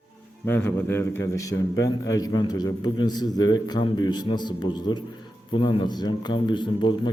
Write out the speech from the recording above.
Merhaba değerli kardeşlerim, ben Ercüment Hoca. Bugün sizlere kan büyüsü nasıl bozulur bunu anlatacağım. Kan büyüsünü bozmak